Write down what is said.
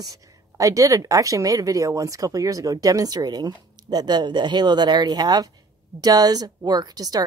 I actually made a video once a couple years ago demonstrating that the halo that I already have does work to start.